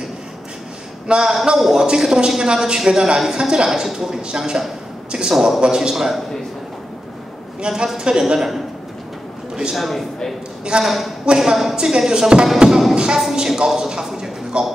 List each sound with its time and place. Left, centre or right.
1.0 s a man's voice: right
7.6 s a woman's voice: centre
9.8 s a man's voice: centre
10.6 s a woman's voice: right
10.9 s a man's voice: centre; by 12.4 s right
12.5 s speech: centre
14.5 s a woman's voice: right